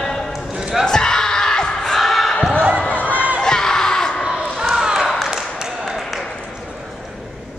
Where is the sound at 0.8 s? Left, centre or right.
Centre.